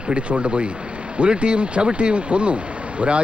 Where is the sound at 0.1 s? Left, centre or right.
Right.